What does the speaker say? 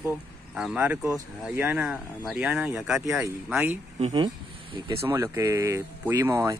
A Marcos, a Diana, a Mariana y a Katia y Maggie, que somos los que pudimos.